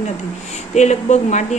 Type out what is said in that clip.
નથી. તે લગભગ માટી.